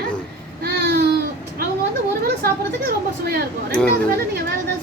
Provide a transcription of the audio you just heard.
அவங்க வந்து ஒரு வேளை சாப்பிட்றதுக்கு ரொம்ப சுவையாக இருக்கும். ரெண்டாவது வேளை நீங்கள் வேறு ஏதாவது.